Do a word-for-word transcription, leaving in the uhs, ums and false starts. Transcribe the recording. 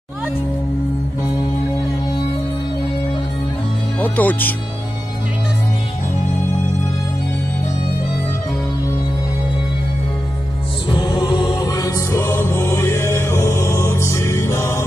Otoč! Slovensko moje.